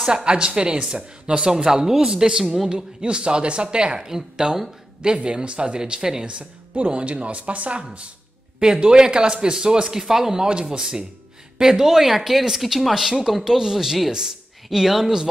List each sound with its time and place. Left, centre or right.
0.0 s speech: right
1.5 s speech: centre
2.7 s speech: right
8.5 s speech: right
10.4 s speech: right; by 15.1 s centre